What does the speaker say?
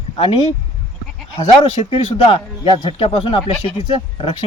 आणि हजारो शेतकरीसुद्धा या झटक्यापासून आपल्या शेतीचं रक्षण.